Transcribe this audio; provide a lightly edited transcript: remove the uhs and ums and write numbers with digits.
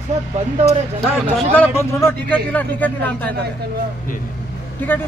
Sir, ಬಂದವರೇ ಜನ. ಜನಗಳು ಬಂದ್ರು ಟಿಕೆಟ್ ಇಲ್ಲ, ಟಿಕೆಟ್ ಇಲ್ಲ ಅಂತ ಇದ್ದಾರೆ. ಟಿಕೆಟ್.